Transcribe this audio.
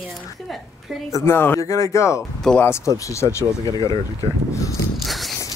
Pretty. No, you're gonna go. The last clip, she said she wasn't gonna go to urgent care.